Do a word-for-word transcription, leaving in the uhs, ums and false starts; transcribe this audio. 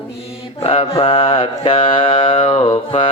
พระภาคเจ้าพระ